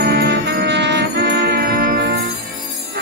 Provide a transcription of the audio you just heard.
(no speech)